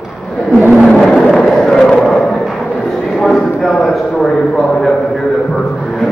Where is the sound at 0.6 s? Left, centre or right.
Right.